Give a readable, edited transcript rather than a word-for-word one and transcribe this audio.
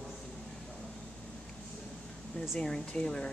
Ms. Erin Taylor.